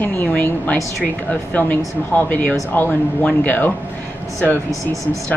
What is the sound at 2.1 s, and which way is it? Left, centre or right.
Speech, left.